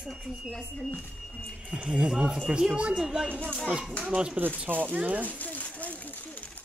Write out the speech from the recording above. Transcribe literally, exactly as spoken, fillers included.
For Christmas. Another one for Christmas. You want to like Nice, nice bit of tartan there.